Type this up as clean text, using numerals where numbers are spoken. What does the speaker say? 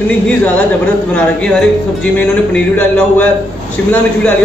इतनी ही ज़्यादा ज़बरदस्त बना रखी है। हर एक सब्जी में इन्होंने पनीर भी डाला हुआ है, शिमला मिर्च भी डाली।